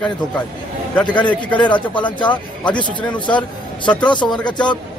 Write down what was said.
ठिकाणी धोका आहे. या ठिकाणी एकीकडे राज्यपालांच्या अधिसूचनेनुसार 17 संवर्गाच्या.